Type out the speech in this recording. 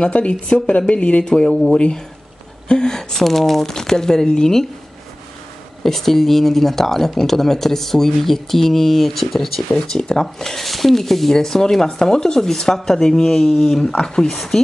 Natalizio per abbellire i tuoi auguri. Sono tutti alberellini e stelline di Natale, appunto, da mettere sui bigliettini, eccetera eccetera eccetera. Quindi che dire, sono rimasta molto soddisfatta dei miei acquisti.